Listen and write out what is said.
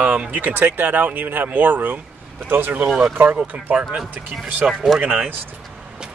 You can take that out and even have more room, but those are little cargo compartment to keep yourself organized.